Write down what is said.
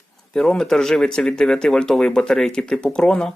Пірометр живиться від 9-вольтової батарейки типу Крона.